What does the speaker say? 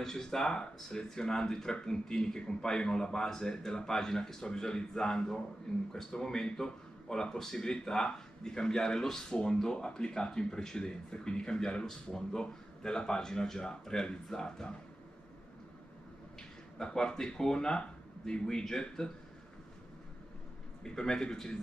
Necessità, selezionando i tre puntini che compaiono alla base della pagina che sto visualizzando in questo momento, ho la possibilità di cambiare lo sfondo applicato in precedenza, quindi cambiare lo sfondo della pagina già realizzata. La quarta icona dei widget mi permette di utilizzare